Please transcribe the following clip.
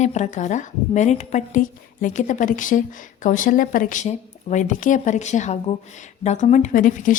ಪ್ರಕಾರ ಮೆರಿಟ್ ಪಟ್ಟಿ, ಲಿಖಿತ ಪರೀಕ್ಷೆ, ಕೌಶಲ್ಯ ಪರೀಕ್ಷೆ, ವೈದ್ಯಕೀಯ ಪರೀಕ್ಷೆ ಹಾಗೂ ಡಾಕ್ಯುಮೆಂಟ್ ವೆರಿಫಿಕೇಷನ್.